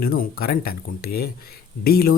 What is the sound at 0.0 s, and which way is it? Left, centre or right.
Speech, left.